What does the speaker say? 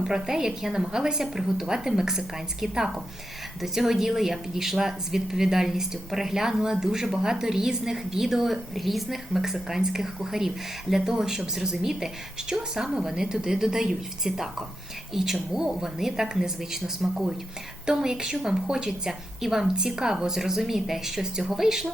Про те, як я намагалася приготувати мексиканські тако. До цього діла я підійшла з відповідальністю, переглянула дуже багато різних відео різних мексиканських кухарів для того, щоб зрозуміти, що саме вони туди додають в ці тако і чому вони так незвично смакують. Тому, якщо вам хочеться і вам цікаво зрозуміти, що з цього вийшло,